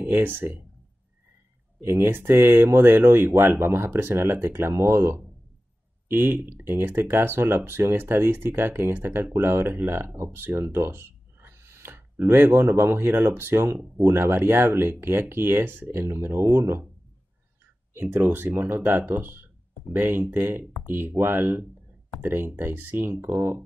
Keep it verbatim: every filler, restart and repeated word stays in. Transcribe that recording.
S. En este modelo igual vamos a presionar la tecla modo y en este caso la opción estadística, que en esta calculadora es la opción dos. Luego nos vamos a ir a la opción una variable, que aquí es el número uno. Introducimos los datos, veinte igual treinta y cinco.